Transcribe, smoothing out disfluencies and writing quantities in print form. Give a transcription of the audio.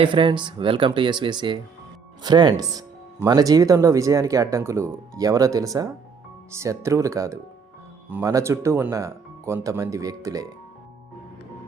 Hi friends, welcome to SVSA. Friends, మన జీవితంలో విజయానికి అడ్డంకులు ఎవరో తెలుసా? శత్రువులు కాదు, మన చుట్టూ ఉన్న కొంతమంది వ్యక్తులే.